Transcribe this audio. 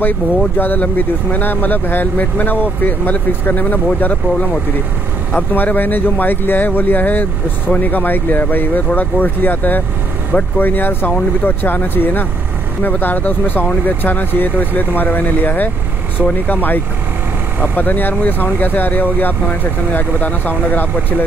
भाई बहुत ज़्यादा लंबी थी, उसमें ना मतलब हेलमेट में ना वो मतलब फिक्स करने में ना बहुत ज़्यादा प्रॉब्लम होती थी। अब तुम्हारे भाई ने जो माइक लिया है वो लिया है सोनी का माइक लिया है भाई, वो थोड़ा कॉस्टली आता है बट कोई नहीं यार, साउंड भी तो अच्छा आना चाहिए ना। मैं बता रहा था उसमें साउंड भी अच्छा आना चाहिए, तो इसलिए तुम्हारे भाई ने लिया है सोनी का माइक। अब पता नहीं यार मुझे साउंड कैसे आ रही होगी, आप कमेंट सेक्शन में जाके बताना साउंड अगर आपको अच्छी लगे।